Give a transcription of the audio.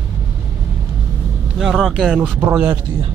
Ja rakennusprojekti.